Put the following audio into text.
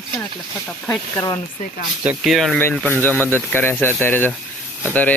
એટલે ફટાફટ કરવાનું છે કામ. તો કિરણબેન પણ જો મદદ કરે છે અત્યારે. જો અત્યારે.